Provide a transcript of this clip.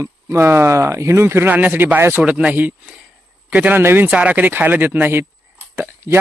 हिंडून फिरून आणण्यासाठी बाहेर सोडत नाही किंवा त्यांना नवीन चारा कधी खायला देत नाहीत. या.